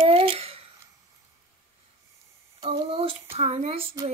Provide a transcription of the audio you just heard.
All those panas.